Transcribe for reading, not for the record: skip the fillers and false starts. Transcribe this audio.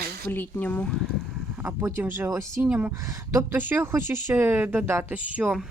В літньому, а потім вже осінньому. Тобто, що я хочу ще додати, що